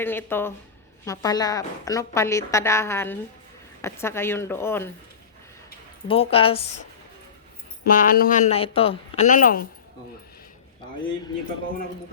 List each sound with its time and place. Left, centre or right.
0.0 s a woman's voice: centre
6.1 s a woman's voice: centre
7.9 s speech: left